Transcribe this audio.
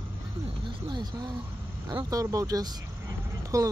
Yeah, that's nice, man. I don't thought about just pulling.